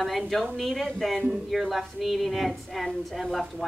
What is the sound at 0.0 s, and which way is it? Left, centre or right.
A woman's voice, centre.